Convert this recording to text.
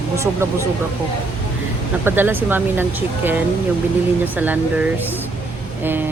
Busog na busog ako. Nagpadala si Mami ng chicken, yung binili niya sa Landers.